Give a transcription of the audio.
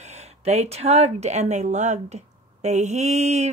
They tugged and they lugged. They heaved.